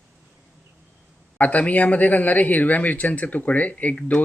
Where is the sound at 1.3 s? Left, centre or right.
Left.